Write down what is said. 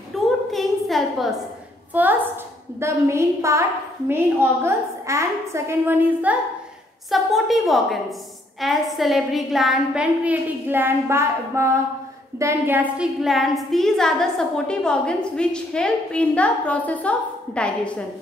Two things help us. First, the main part, main organs, and second one is the supportive organs as salivary gland, pancreatic gland, then gastric glands. These are the supportive organs which help in the process of digestion.